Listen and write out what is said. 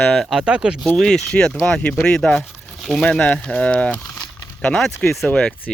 А також були ще два гібрида у мене канадської селекції.